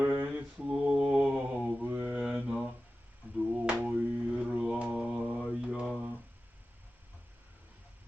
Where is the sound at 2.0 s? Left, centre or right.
Right.